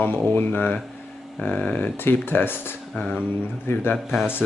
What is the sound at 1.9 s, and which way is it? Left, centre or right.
Speech, left.